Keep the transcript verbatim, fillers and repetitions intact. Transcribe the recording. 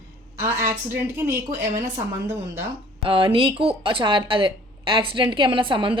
ఆ యాక్సిడెంట్కి నీకు ఏమైనా సంబంధం ఉందా? ఆ, నీకు చార్ అదే యాక్సిడెంట్కి ఏమైనా సంబంధం.